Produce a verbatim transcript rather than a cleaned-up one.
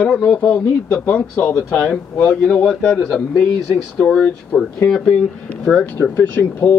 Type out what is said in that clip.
I don't know if I'll need the bunks all the time. Well, you know what? That is amazing storage for camping, for extra fishing poles.